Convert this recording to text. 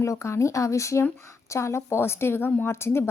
కానీ ఆ విషయం చాలా పాజిటివ్గా మార్చింది.